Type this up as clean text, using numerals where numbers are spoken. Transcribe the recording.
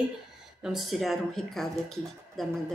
Vamos tirar um recado aqui da Madame.